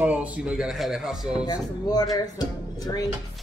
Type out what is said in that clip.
Sauce, you know, you gotta have that hot sauce. Got some water, some drinks.